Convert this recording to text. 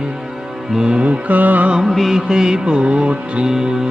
மூகாம்பிகை போற்றி.